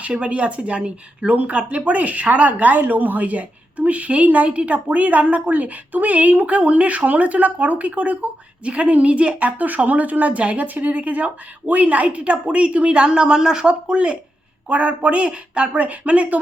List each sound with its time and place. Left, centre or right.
0.2 s a woman's voice: right
9.6 s a woman's voice: right